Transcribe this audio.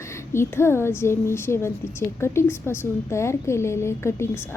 इथं जे मी शेवंतीचे कटिंग्सपासून तयार केलेले कटिंग्स.